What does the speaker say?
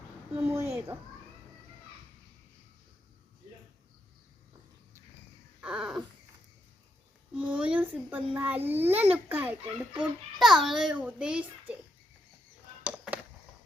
മോന് ചെയ്തോ. ആ മോനൂസ് ഇപ്പം നല്ല ലുക്കായിട്ടുണ്ട്. പൊട്ട അവളെ ഉദ്ദേശിച്ചേ.